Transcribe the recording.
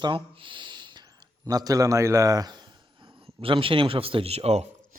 To na tyle, na ile, żebym się nie musiał wstydzić. O.